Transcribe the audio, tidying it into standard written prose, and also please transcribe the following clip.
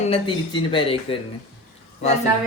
എന്നെ തിരിച്ചിന് പെരേക്ക് വരുന്നത്?